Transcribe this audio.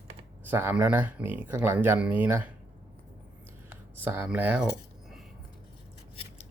3แล้วนะนี่ข้างหลังยันนี้นะ3แล้ว